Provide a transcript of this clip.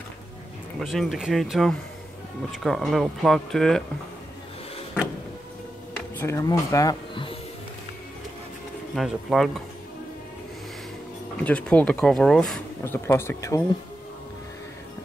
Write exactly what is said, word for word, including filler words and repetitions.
There's indicator, which got a little plug to it. So you remove that. There's a plug. Just pull the cover off with the plastic tool.